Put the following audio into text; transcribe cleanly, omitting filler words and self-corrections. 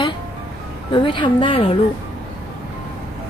มันไม่ทำได้เหรอลูก